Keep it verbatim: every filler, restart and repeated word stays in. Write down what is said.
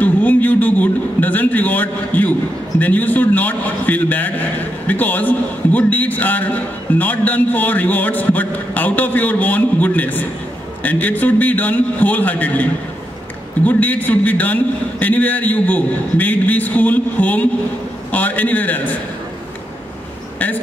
To whom you do good doesn't reward you, then you should not feel bad, because good deeds are not done for rewards but out of your own goodness, and it should be done wholeheartedly. Good deeds should be done anywhere you go, may it be school, home, or anywhere else. As